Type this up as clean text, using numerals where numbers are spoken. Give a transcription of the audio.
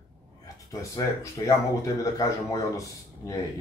Eto, to je sve što ja mogu tebi da kažem, moj odnos nje.